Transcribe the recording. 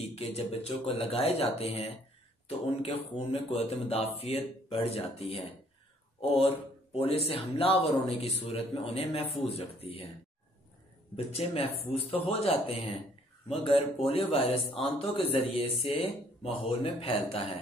टीके जब बच्चों को लगाए जाते हैं तो उनके खून में क़ुव्वत मुदाफ़ियत बढ़ जाती है और पोलियो से हमलावर होने की सूरत में उन्हें महफूज रखती है। बच्चे महफूज तो हो जाते हैं, मगर पोलियो वायरस आंतों के ज़रिए से माहौल में फैलता है।